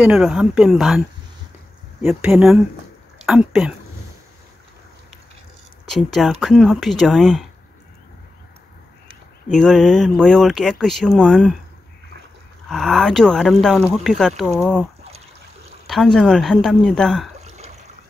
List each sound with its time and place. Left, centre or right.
0.0 s speech: centre
2.0 s speech: centre
5.9 s speech: centre
9.5 s speech: centre
12.6 s speech: centre
15.9 s speech: centre
17.4 s a sound: right